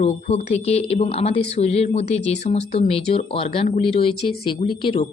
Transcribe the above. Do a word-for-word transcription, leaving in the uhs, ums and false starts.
রোগভোগ থেকে এবং আমাদের শরীরের মধ্যে যে সমস্ত মেজর অর্গানগুলি রয়েছে সেগুলিকে রক্ষা।